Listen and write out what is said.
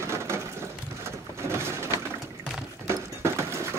(no speech)